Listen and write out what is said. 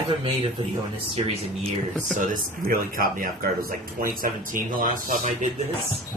Haven't made a video in this series in years, so this really caught me off guard. It was like 2017 the last time I did this.